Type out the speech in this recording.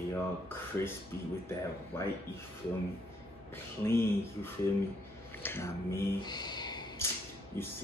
Y'all crispy with that white, you feel me? Clean, you feel me? Know what I mean? You see.